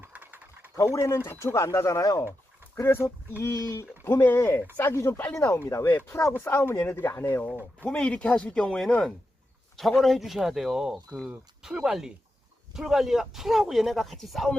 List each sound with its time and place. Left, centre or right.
0.0 s mechanisms: right
0.8 s speech: left
2.7 s speech: left
7.9 s speech: centre